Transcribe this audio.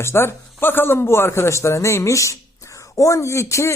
Bakalım bu arkadaşlara neymiş? 12.